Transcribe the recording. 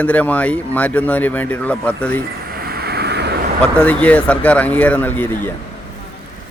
കേന്ദ്രമായി മാറ്റുന്നതിന് വേണ്ടിയിട്ടുള്ള പദ്ധതിക്ക് സർക്കാർ അംഗീകാരം നൽകിയിരിക്കുകയാണ്.